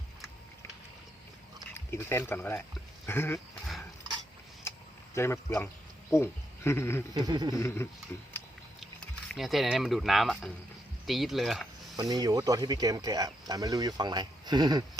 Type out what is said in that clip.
กินเส้นก่อนก็ได้ จะได้ไม่เปลืองกุ้ง เนี่ยเส้นอันนี้มันดูดน้ำอ่ะ จี๊ดเลยอะ มันมีอยู่ตัวที่พี่เกมแกะแต่ไม่รู้อยู่ฝั่งไหน